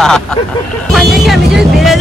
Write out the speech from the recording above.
ওখান থেকে আমি জাস্ট।